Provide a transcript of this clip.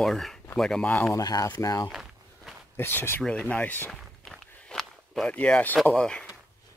Or like a mile and a half now. It's just really nice. But yeah, I saw a